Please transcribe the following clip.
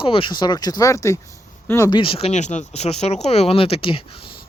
що 44-й. Ну, більше, звісно, що 40-ві, вони такі.